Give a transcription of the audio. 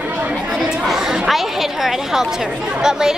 I hid her and helped her, but later.